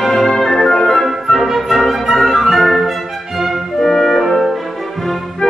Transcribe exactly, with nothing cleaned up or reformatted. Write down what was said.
(no speech)